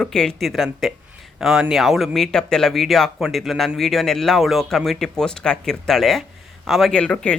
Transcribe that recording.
ಕೇಳ್ತಿದ್ರಂತೆ, ಅವಳು ಮೀಟಪ್ದೆಲ್ಲ ವೀಡಿಯೋ ಹಾಕ್ಕೊಂಡಿದ್ಲು. ನನ್ನ ವೀಡಿಯೋನೆಲ್ಲ ಅವಳು ಕಮ್ಯುನಿಟಿ ಪೋಸ್ಟ್ಗೆ ಹಾಕಿರ್ತಾಳೆ. ಆವಾಗ ಎಲ್ಲರೂ.